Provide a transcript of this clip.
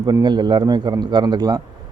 பெண்கள் எல்லாருமே கறந்துக்கலாம்.